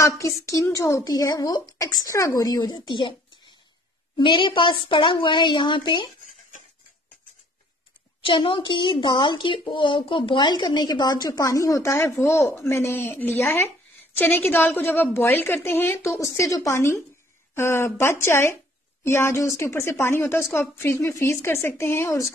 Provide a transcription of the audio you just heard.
आपकी स्किन जो होती है वो एक्स्ट्रा गोरी हो जाती है। मेरे पास पड़ा हुआ है यहाँ पे चनों की दाल की को बॉईल करने के बाद जो पानी होता है वो मैंने लिया है। चने की दाल को जब आप बॉईल करते हैं तो उससे जो पानी बच जाए या जो उसके ऊपर से पानी होता है उसको आप फ्रिज में फ्रीज कर सकते हैं और उसको।